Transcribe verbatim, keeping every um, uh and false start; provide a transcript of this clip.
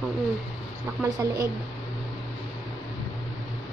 Mm, lakmal sa leeg.